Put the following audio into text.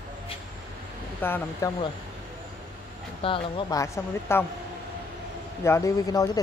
Chúng ta nằm trong rồi. Chúng ta là có bạc xong rồi tông. Giờ đi Wikino chứ đi.